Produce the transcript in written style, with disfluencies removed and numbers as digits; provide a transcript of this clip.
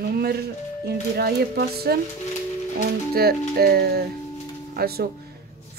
Nummer in die Reihe passen. Und also.